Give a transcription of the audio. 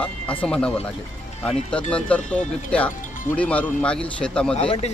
असं म्हणावं लागेल. आणि तदनंतर तो बिबट्या उडी मारून मागील शेतामध्ये.